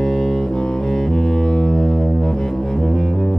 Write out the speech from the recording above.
(no speech)